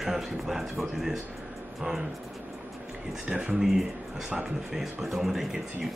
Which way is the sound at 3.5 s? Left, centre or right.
Centre.